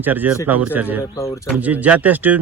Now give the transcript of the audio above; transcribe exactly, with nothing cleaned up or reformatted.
Charger, flower charger, flower म्हणजे ज्या त्या स्टेज.